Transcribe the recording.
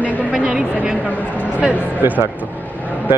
A acompañar y salieron con más con ustedes. Exacto.